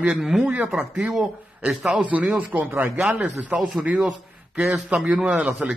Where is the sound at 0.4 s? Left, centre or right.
Right; by 2.0 s centre.